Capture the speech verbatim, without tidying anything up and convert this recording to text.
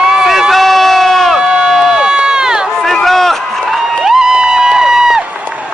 Sizzle! Sizzle!